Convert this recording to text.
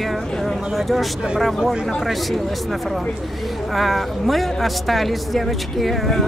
Молодежь добровольно просилась на фронт. А мы остались, девочки.